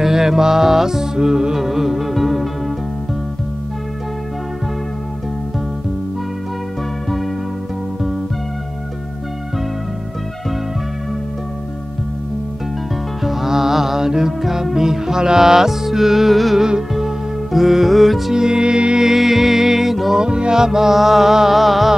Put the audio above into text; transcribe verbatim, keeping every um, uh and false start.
ます。はるか見晴らす富士の山。